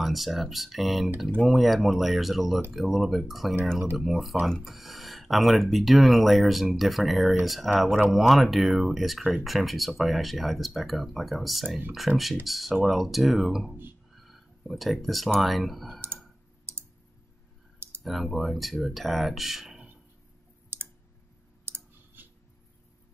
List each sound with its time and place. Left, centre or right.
0.0 s speech: centre
14.1 s a sound: centre
15.4 s speech: centre
18.0 s speech: centre
21.6 s clicking: right